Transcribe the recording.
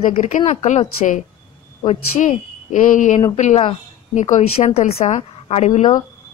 దగ్గరికి నక్కలు వచ్చాయి. వచ్చి, ఏ ఏనుగు పిల్ల, నీకో విషయం తెలుసా? అడవిలో